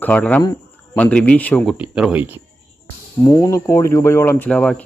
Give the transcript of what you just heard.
ഉദ്ഘാടനം മന്ത്രി വി ശിവൻകുട്ടി നിർവഹിക്കും. 3 കോടി രൂപയോളം ചിലവാക്കി.